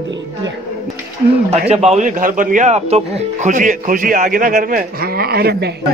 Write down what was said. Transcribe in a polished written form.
दे दिया। अच्छा बाबूजी, घर बन गया, अब तो खुशी खुशी आ गई ना घर में। हाँ, अरे।